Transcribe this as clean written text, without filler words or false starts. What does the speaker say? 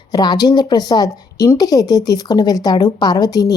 రాజేంద్ర ప్రసాద్ ఇంటికైతే తీసుకుని వెళ్తాడు పార్వతిని.